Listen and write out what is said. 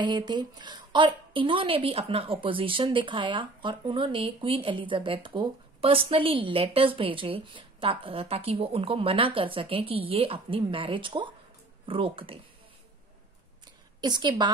रहे थे और इन्होंने भी अपना ओपोजिशन दिखाया और उन्होंने क्वीन एलिजाबेथ को पर्सनली लेटर्स भेजे ताकि वो उनको मना कर सकें कि ये अपनी मैरिज को रोक दे। इसके बाद।